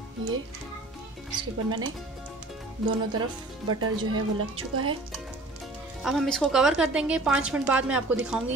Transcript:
ये इसके ऊपर मैंने दोनों तरफ बटर जो है वो लग चुका है। अब हम इसको कवर कर देंगे। 5 मिनट बाद मैं आपको दिखाऊंगी।